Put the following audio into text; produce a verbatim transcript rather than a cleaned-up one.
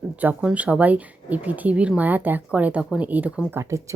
যখন সবাই এই পৃথিবীর মায়া ত্যাগ করে তখন এইরকম কাঠের।